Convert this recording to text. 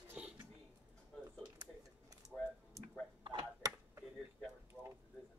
TV. So you take a deep breath and you recognize that it is Derrick Rose, it is.